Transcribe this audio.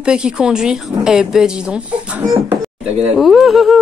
Qui conduit. Eh ben dis donc. Ouh.